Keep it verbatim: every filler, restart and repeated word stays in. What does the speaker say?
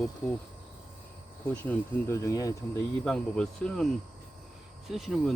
보, 보시는 분들 중에 전부 다 이 방법을 쓰는 쓰시는 분.